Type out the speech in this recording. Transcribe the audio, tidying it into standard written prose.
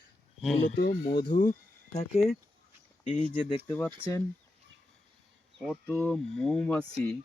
মূলত মধু থাকে। এই যে দেখতে পাচ্ছেন কত মৌমাছি।